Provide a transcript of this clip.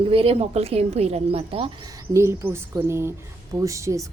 వేరే మొక్కలకి ఏం పోయారనమాట. నీళ్ళు పోసుకొని పూజ చేసుకొని.